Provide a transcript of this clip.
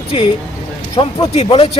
সম্প্রতি বলেছে।